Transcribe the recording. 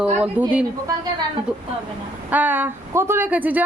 বল দুদিন। কালকে রান্না করতে হবে না। হ্যাঁ, কত রেখেছি?